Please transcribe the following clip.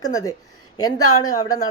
നടക്കുന്നത്, എന്താണ് അവിടെ.